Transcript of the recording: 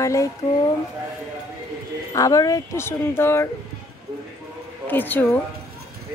আলাইকুম। আবারও একটি সুন্দর কিছু।